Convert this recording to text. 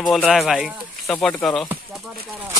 बोल रहा है भाई, सपोर्ट करो। सपोर्ट करो।